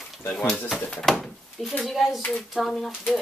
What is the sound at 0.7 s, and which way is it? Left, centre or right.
Speech, centre.